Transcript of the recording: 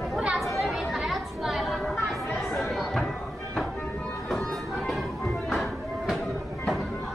我俩这个人大家出来了，打死了。